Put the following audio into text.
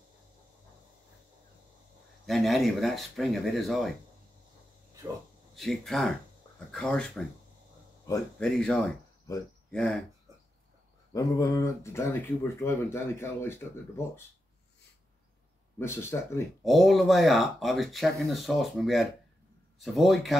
Then Eddie with that spring of it his eye. Sure. See car, a car spring. Right. Hit his eye. Right. Yeah. Remember when we went to Danny Cooper's drive and Danny Calloway stepped at the box? Missed a step, didn't he? All the way up, I was checking the saucepan. We had Savoy.